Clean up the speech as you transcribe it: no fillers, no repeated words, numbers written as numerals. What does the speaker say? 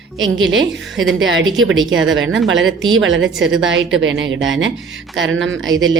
എങ്കിലേ ഇതിന്റെ അടിക്ക് പിടിക്കാതെ വേണം. തീ വളരെ ചെറുതായിട്ട് വേണം ഇടാൻ. കാരണം ഇതിൽ